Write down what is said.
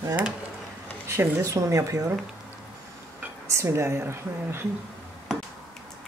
Ve şimdi sunum yapıyorum. Bismillahirrahmanirrahim.